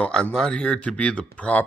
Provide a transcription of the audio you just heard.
I'm not here to be the